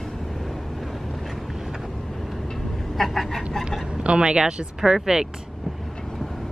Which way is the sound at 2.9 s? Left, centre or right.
Centre.